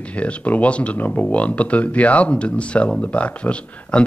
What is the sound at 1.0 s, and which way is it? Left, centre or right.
Speech, left.